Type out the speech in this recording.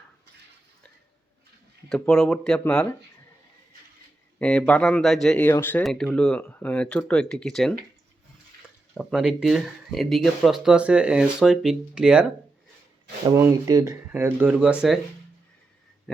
তো পরবর্তী আপনার বারান্দায় যে এই অংশে এটি হলো ছোট্ট একটি কিচেন। আপনার এটির এদিকে প্রস্থ আছে 6 ফিট ক্লিয়ার এবং এটির দৈর্ঘ্য আছে।